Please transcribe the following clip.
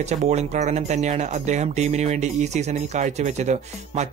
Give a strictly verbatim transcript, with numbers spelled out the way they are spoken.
മികച്ച ബോളിംഗ് പ്രകടനം തന്നെയാണ് അദ്ദേഹം ടീമിനു വേണ്ടി ഈ സീസണിൽ കാഴ്ചവെച്ചത്.